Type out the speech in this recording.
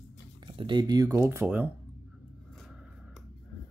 Got the debut gold foil.